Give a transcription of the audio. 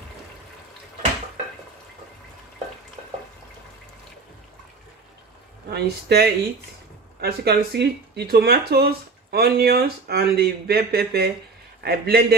And you stir it. As you can see, the tomatoes, onions and the bell pepper, I blended.